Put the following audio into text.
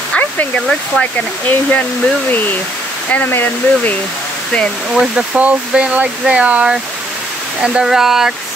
I think it looks like an Asian movie, animated movie scene, with the falls being like they are and the rocks.